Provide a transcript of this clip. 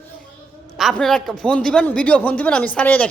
আপনারা ফোন দিবেন, video phone দিবেন, আমি চালিয়ে দেখ।